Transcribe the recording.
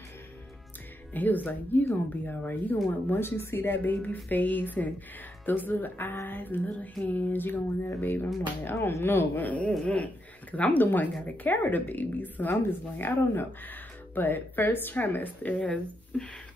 And he was like, you gonna be all right. You gonna want, once you see that baby face and those little eyes and little hands, you gonna want that baby. I'm like, I don't know. Because I'm the one gotta carry the baby. So I'm just like, I don't know. But first trimester has